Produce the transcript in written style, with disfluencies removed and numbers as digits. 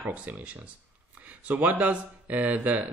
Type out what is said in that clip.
Approximations. So what does the